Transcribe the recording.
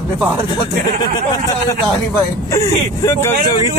अपने बाहर जाते हैं, वो बेचारे जा नहीं पाए। कब्ज हो गई।